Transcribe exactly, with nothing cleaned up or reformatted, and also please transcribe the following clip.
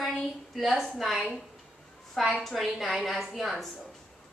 Plus nine, five twenty-nine as the answer.